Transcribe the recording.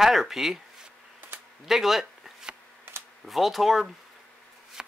Caterpie, Diglett, Voltorb,